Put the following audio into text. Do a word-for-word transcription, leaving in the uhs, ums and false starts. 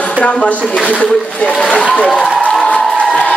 Майстрам вашим, які сьогодні стоять на цій сцені.